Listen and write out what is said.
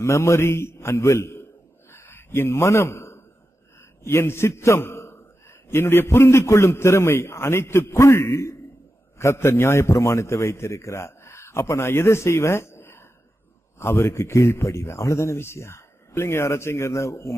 Memory and will. என் மனம், என் சித்தம், என்னுடைய புரிந்து கொள்ளும் திறமை அனைத்துக்குள் கர்த்தர் நியாயப்பிரமாணத்தை வைத்திருக்கிறார். அப்ப நான் எதை செய்வேன்? அவருக்கு கீழ்ப்படிவேன். அவ்வளவுதானே விஷயம். பிள்ளைங்க யாராச்சும் இங்க இருந்தா உங்க